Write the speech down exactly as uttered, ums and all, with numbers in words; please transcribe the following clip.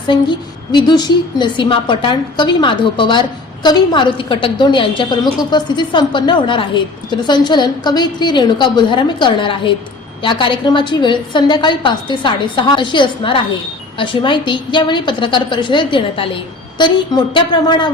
प्रसंगी विदुषी नसीमा पठाण, कवी माधव पवार, कवी मारुती कटकधोंड यांच्या प्रमुख उपस्थितीत संपन्न होणार आहेत. सूत्रसंचलन कवयित्री रेणुका बुधारामे करणार आहेत. या कार्यक्रमाची वेळ संध्याकाळी पाच ते साडेसहा अशी असणार आहे, अशी माहिती यावेळी पत्रकार परिषदेत देण्यात आली. तरी मोठ्या प्रमाणावर.